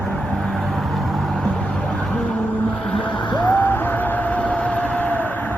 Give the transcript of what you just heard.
Хвилина для тебе.